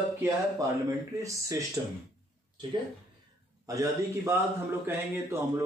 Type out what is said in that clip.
किया है parliamentary system. ठीक है, आज़ादी की बात हम लोग कहेंगे तो हम लोग।